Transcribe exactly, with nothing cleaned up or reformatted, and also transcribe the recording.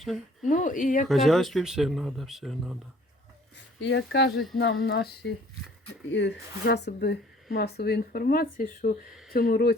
Ну і як В хазяйстві все треба, все треба. Кажуть, як кажуть нам наші е, засоби масової інформації, що в цьому році.